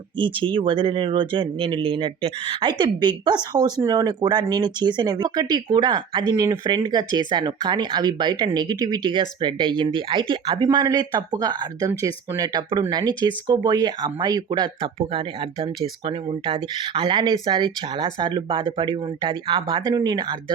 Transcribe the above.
ఈ చెయ్యి వదిలిన రోజే నేను లేనట్టే. అయితే బిగ్ బాస్ హౌస్లోని కూడా నేను చేసినవి ఒకటి కూడా అది నేను ఫ్రెండ్గా చేశాను. కానీ అవి బయట నెగిటివిటీగా స్ప్రెడ్ అయ్యింది. అయితే అభిమానులే తప్పుగా అర్థం చేసుకునేటప్పుడు నన్ను చేసుకోబోయే అమ్మాయి కూడా తప్పుగానే అర్థం చేసుకొని ఉంటుంది. అలానే సరే చాలాసార్లు బాధపడి ఉంటుంది. ఆ బాధను నేను అర్థం.